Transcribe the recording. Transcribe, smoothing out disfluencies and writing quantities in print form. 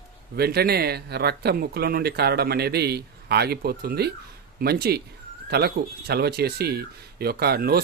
వెంటనే రక్తం ముక్కులో నుండి కారడం అనేది ఆగిపోతుంది. మంచి తలకు చలవ చేసి ఈ యొక్క నోస్.